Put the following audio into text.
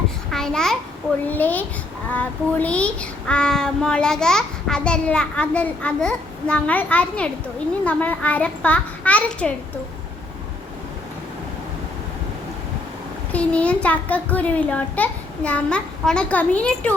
അതിനാൽ ഉള്ളി, പുളി, മുളക് അതെല്ലാം അത് ഞങ്ങൾ അരിഞ്ഞെടുത്തു. ഇനി നമ്മൾ അരപ്പ അരച്ചെടുത്തു. ഇനിയും ചക്കക്കുരുവിലോട്ട് നമ്മൾ ഉണക്കമീനിട്ട്.